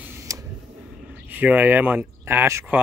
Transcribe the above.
Here I am on Ashcroft